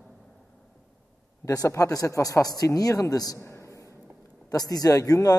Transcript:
Und deshalb hat es etwas Faszinierendes, dass dieser Jünger